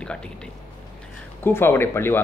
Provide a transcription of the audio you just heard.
காட்டுகின்றேன். கூஃபாவுடைய பள்ளிவாசல்.